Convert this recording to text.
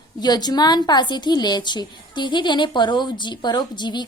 યજમાન પાસેથી લે છે, તેથી તેને પરોપજીવી.